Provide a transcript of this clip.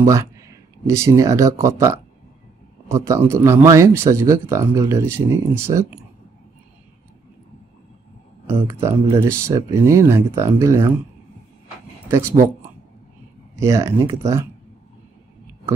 Tambah di sini ada kotak kotak untuk nama ya, bisa juga kita ambil dari sini, insert. Kita ambil dari shape ini. Nah, kita ambil yang text box ya, ini kita.